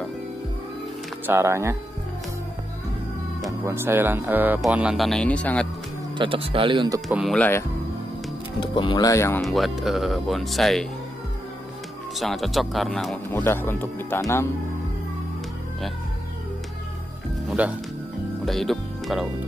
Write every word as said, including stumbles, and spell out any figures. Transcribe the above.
Caranya. Dan bonsai eh, pohon lantana ini sangat cocok sekali untuk pemula ya. Untuk pemula yang membuat eh, bonsai itu sangat cocok karena mudah untuk ditanam ya, mudah mudah hidup kalau untuk.